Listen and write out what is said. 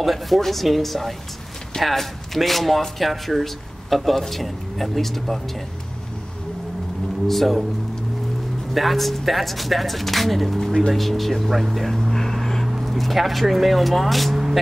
But 14 sites had male moth captures above 10, at least above 10. So that's a tentative relationship right there. You're capturing male moths, that